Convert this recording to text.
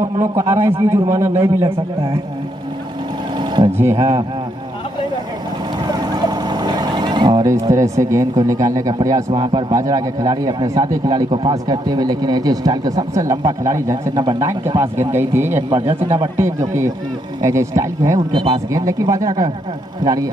हम लोग को आ रहा है, इसलिए जुर्माना नहीं भी लग सकता है। जी हाँ, और इस तरह से गेंद को निकालने का प्रयास वहां पर बाजरा के खिलाड़ी अपने साथी खिलाड़ी को पास करते हुए, लेकिन एजे स्टाइल के सबसे लंबा खिलाड़ी जर्सी नंबर 9 के पास गेंद गई थी। एक बार जर्सी नंबर 10 जो कि एजे स्टाइल के है उनके पास गेंद, लेकिन बाजरा का खिलाड़ी।